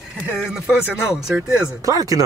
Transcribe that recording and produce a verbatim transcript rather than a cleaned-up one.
Não foi você não, certeza? Claro que não.